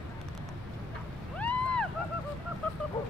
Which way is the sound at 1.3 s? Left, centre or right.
Centre.